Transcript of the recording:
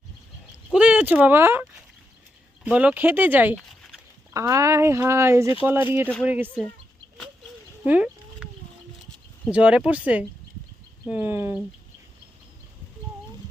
কোথায় যাচ্ছ বাবা? বলো খেতে যাই। আয় হায়, এই যে কলার ইয়েটা পড়ে গেছে। জ্বরে পড়ছে। হুম।